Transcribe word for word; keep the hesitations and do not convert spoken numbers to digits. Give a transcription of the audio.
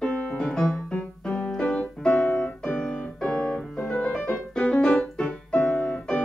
(no speech)